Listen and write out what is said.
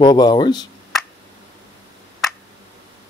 12 hours.